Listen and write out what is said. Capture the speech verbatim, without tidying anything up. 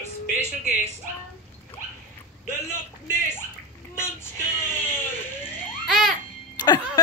Special guest, the Loch Ness Monster!